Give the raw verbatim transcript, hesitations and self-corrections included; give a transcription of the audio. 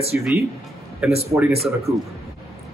S U V and the sportiness of a coupe.